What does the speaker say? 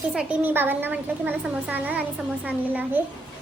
त्यासाठी मी बाबांना म्हटलं की मला समोसा आणा आणि समोसा आणलेला आहे.